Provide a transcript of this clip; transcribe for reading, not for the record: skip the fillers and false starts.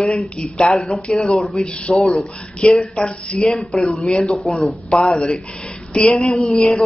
Pueden quitar, no quiere dormir solo, quiere estar siempre durmiendo con los padres, tiene un miedo.